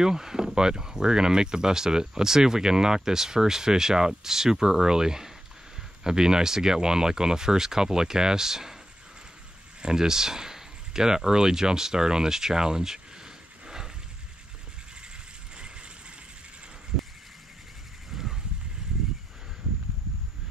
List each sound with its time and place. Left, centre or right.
0.0 s speech: centre
9.8 s speech: right
18.1 s a sound: centre